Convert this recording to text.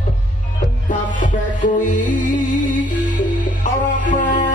Kabeh kuwi ora.